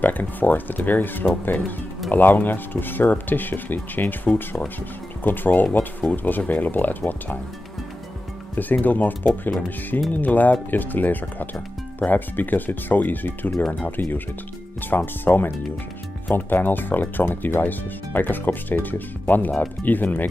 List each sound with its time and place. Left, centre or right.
0.0 s speech: left
8.5 s speech: left